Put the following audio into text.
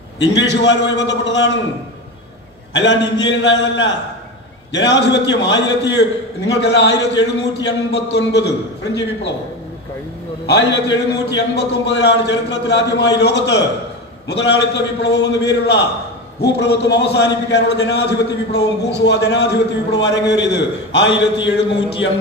ഇംഗ്ലീഷുകാരുമായി ബന്ധപ്പെട്ടതാണ്, അല്ലാണ്ട് ഇന്ത്യയിലുണ്ടായതല്ല. ജനാധിപത്യം നിങ്ങൾക്കെല്ലാം 1789 ഫ്രഞ്ച് വിപ്ലവം. 1789-ലാണ് ചരിത്രത്തിലാദ്യമായി ലോകത്ത് മുതലാളിത്ത വിപ്ലവം എന്ന് പേരുള്ള ഭൂപ്രഭുത്വം അവസാനിപ്പിക്കാനുള്ള ജനാധിപത്യ വിപ്ലവം, ബൂർഷ്വാ ജനാധിപത്യ വിപ്ലവം അരങ്ങേറിയത് 1700.